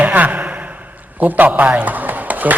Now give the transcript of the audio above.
อ่ะ กรุ๊ปต่อไป